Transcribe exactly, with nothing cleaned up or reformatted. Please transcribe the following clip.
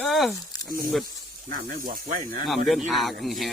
อมันเบิด น้ำในบวกไว้นะ น้ำเดือนหากันแห